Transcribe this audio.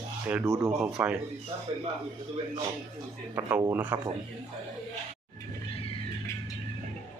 เดี๋ยวดูดวงโคมไฟ ประตูนะครับผม